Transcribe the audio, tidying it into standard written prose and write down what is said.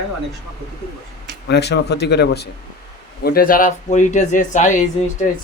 অনেক সময় ক্ষতি করে বসে। অনেক সময় ক্ষতি করে বসে। ওইটা যারা পরিটা যে চায় এই জিনিসটা।